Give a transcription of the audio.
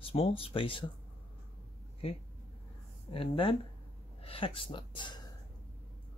Small spacer, okay, and then hex nut.